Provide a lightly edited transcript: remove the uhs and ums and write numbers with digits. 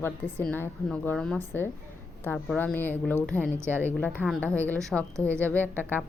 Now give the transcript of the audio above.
পারতেছি না, এখনও গরম আছে। তারপর আমি এগুলো উঠায় নিচ্ছি। আর এগুলো ঠান্ডা হয়ে গেলে শক্ত হয়ে যাবে। একটা কাপড়।